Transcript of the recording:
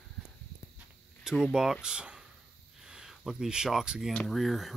Toolbox. Look at these shocks again, the rear